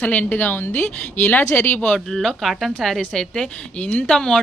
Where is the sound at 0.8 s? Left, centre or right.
Left.